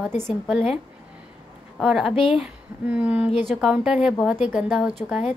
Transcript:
बहुत ही सिंपल है। और अभी ये जो काउंटर है बहुत ही गंदा हो चुका है।